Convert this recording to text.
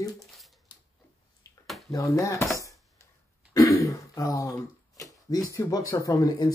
Now next, these two books are from an